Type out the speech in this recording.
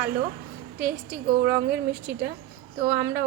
ভালো টেস্টি গৌরাঙ্গের মিষ্টিটা। তো আমরা।